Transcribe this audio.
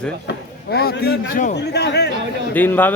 ও 300। দিন ভাবে।